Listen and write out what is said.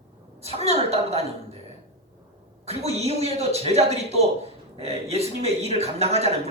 3년을 따라다녔는데, 그리고 이후에도 제자들이 또 예수님의 일을 감당하잖아요.